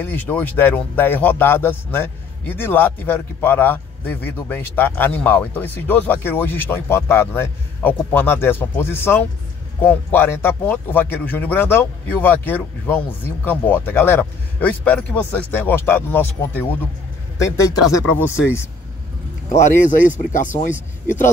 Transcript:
Eles dois deram 10 rodadas, né? E de lá tiveram que parar devido ao bem-estar animal. Então esses dois vaqueiros hoje estão empatados, né? Ocupando a 10ª posição com 40 pontos, o vaqueiro Júnior Brandão e o vaqueiro Joãozinho Cambota. Galera, eu espero que vocês tenham gostado do nosso conteúdo. Tentei trazer para vocês clareza, explicações e trazer